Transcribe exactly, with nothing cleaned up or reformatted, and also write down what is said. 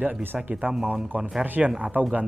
Bisa kita mount conversion atau ganti.